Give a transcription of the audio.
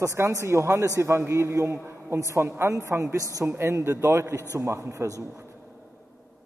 Das ganze Johannesevangelium uns von Anfang bis zum Ende deutlich zu machen versucht.